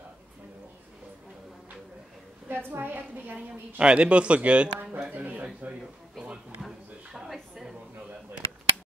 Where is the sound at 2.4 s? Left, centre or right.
Right.